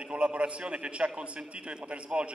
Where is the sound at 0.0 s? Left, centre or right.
Right.